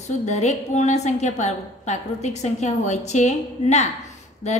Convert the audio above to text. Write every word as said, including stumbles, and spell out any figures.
શું દરેક પૂર્ણ સંખ્યા પ્રાકૃતિક સંખ્યા હોય છે? ના.